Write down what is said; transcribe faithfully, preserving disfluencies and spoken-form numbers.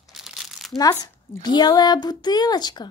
У нас белая бутылочка.